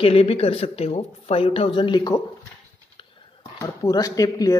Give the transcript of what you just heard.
के लिए भी कर सकते हो। 5000 लिखो और पूरा स्टेप क्लियर।